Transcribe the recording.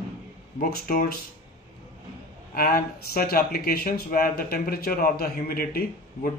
bookstores, and such applications where the temperature or the humidity would